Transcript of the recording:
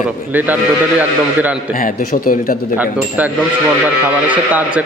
Litre দুধেরই একদম guarantee. হ্যাঁ, 217 litre দুধের আর দুধটা একদম সুমন ভাইয়ের খামার আছে, তার যে।